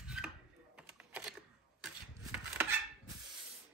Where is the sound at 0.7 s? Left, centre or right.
Centre.